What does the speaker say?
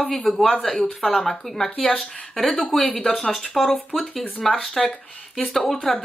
Wygładza i utrwala makijaż, redukuje widoczność porów, płytkich zmarszczek. Jest to ultra